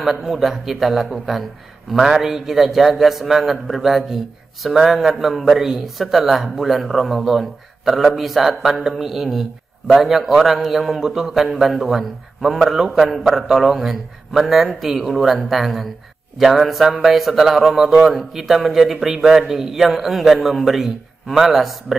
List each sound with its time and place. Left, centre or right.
0.0 s a man's voice: centre